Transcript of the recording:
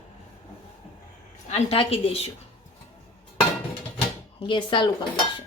આને ઢાંકી દઈશું, ગેસ ચાલુ કરી દઈશું.